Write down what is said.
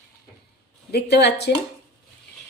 দেখতে পাচ্ছেন।